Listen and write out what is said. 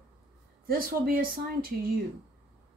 This will be a sign to you.